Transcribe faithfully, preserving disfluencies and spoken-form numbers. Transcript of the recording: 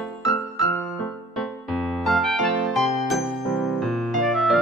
(no speech)